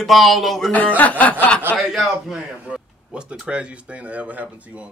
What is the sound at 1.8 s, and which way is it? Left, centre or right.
A man's voice, centre.